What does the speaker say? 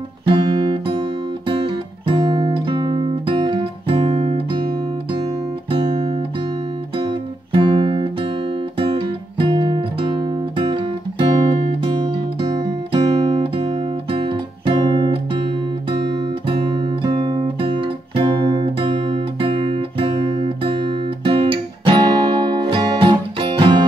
(no speech)